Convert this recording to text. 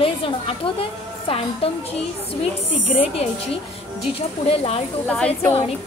जण आठवत आहे, फॅन्टमची स्वीट सिगरेट यायची, जिच्या पुढे लाल टोक असायचं लाल टोक. आणि.